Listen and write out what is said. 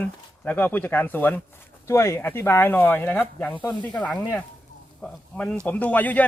แล้วก็ผู้จัดการสวนช่วยอธิบายหน่อยนะครับ อย่างต้นที่ข้างหลังเนี่ย ก็มันผมดูอายุเยอะ